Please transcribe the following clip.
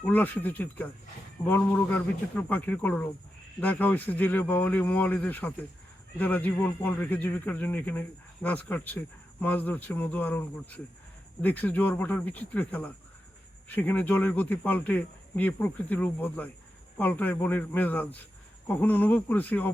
উল্লাসিত চিৎকার, বনমোরগ আর বিচিত্র পাখির কলরব। দেখা হয়েছে জেলে বাওয়ালি মোয়ালিদের সাথে, যারা জীবন পণ রেখে জীবিকার জন্য এখানে গাছ কাটছে, মাছ ধরছে, মধু আহরণ করছে। দেখছি জোয়ার ভাটার বিচিত্র খেলা। সেখানে জলের গতি পাল্টে গিয়ে প্রকৃতির রূপ বদলায়, পাল্টায় বনের মেজাজ। কখনো অনুভব করেছি।